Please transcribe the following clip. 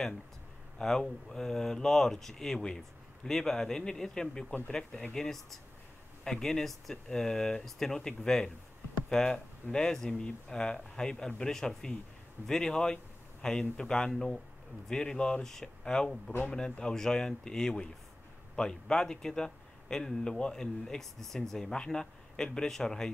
أو large A wave. ليه بقى؟ لأن ال atrium بي contract against stenotic valve، فلازم هيبقى ال pressure فيه very high، هينتج عنه very large أو prominent أو giant A wave. طيب، بعد كده ال X descent زي ما إحنا، ال pressure.